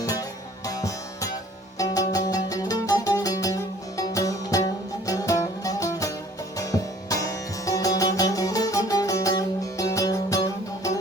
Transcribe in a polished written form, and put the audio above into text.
(no speech)